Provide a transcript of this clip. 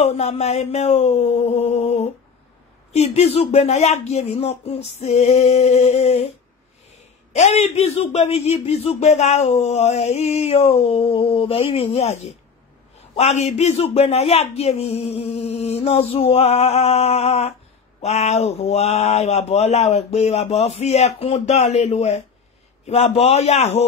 Na ma emẹ o. Ibizugbe na ya gie emwi ne ọ kun sẹ. Emwi Ibizugbe vbe iye Ibizugbe gha ro, ẹ i yo, vbe ẹrinmwi ni a ye. Wa ghi Ibizugbe na ya gie emwi ne ọ zua. Wa ho, ivbabọ la wẹ gbe, ivbabọ fi ẹkun dan lele uẹ, ivbabọ ya ho.